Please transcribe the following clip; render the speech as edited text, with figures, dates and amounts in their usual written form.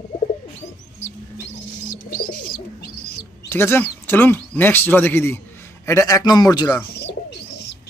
ঠিক আছে, চলুন নেক্সট জোড়া দেখিয়ে দিই। এটা 1 নম্বর জোড়া।